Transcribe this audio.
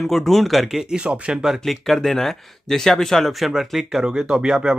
को ढूंढ करके इस ऑप्शन पर क्लिक कर देना है। जैसे आप इस वाले ऑप्शन पर क्लिक करोगे तो अभी आप यहाँ